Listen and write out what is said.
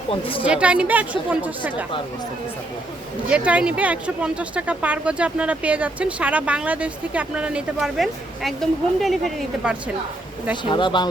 যেটাই নিবে 150 টাকা। পার গজ থাকতেছে আপু। যেটাই নিবে 150 টাকা পার গজে আপনারা পেয়ে যাচ্ছেন। সারা বাংলাদেশ থেকে আপনারা নিতে পারবেন, একদম হোম ডেলিভারি নিতে পারছেন। দেখেন। সারা।